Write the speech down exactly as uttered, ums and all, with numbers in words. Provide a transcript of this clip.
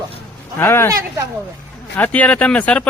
હવે અત્યારે તમે સરપંચ.